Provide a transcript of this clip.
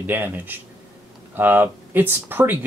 Damaged. It's pretty good.